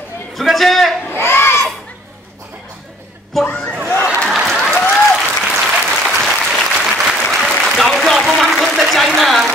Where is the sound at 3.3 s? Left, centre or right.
Centre.